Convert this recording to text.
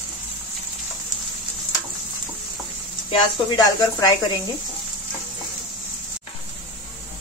प्याज को भी डालकर फ्राई करेंगे।